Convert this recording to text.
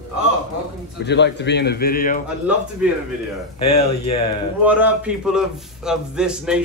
Oh, welcome to Would you like to be in the video? I'd love to be in a video. Hell yeah. What up, people of this nation?